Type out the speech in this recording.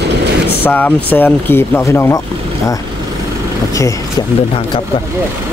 300,000 ກີບເນາະພີ່ນ້ອງເນາະ. ໂອເຄ ກຽມເດີນທາງກັບກ່ອນ.